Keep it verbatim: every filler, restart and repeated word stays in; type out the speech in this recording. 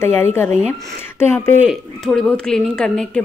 तैयारी कर रही हैं। तो यहाँ पे थोड़ी बहुत क्लीनिंग करने के।